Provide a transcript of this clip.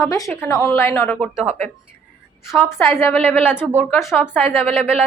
হবে, সেখানে online order করতে হবে। সব সাইজ অ্যাভেলেবেল আছে বোরকার, সব সাইজ অ্যাভেলেবেল।